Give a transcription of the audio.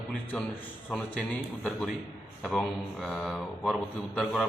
Police স্বর্ণের চেনই উদ্ধার করি এবং পরবর্তী উদ্ধার করার।